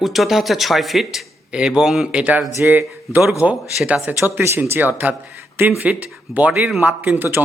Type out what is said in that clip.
উচ্চতা হচ্ছে 6 ফিট এবং এটার যে দৈর্ঘ্য সেটা আছে 36 ইঞ্চি, অর্থাৎ 3 ফিট। বডির মাপ কিন্তু